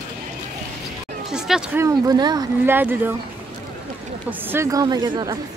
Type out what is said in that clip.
J'espère trouver mon bonheur là-dedans, dans ce grand magasin-là.